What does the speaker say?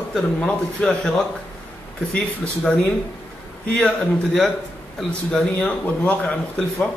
أكثر المناطق فيها حراك كثيف للسودانيين هي المنتديات السودانية والمواقع المختلفة.